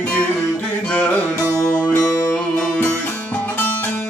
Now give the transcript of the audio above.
Girdiler oy oy.